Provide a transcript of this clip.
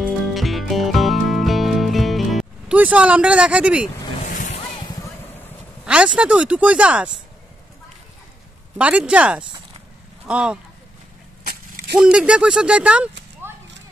তুই চল, আমরা দেখাই দিবি। আয়স না তুই, তুই কই যাস? বাড়ির যাস? ও কোন দিক দিয়ে কইস যাইতাম?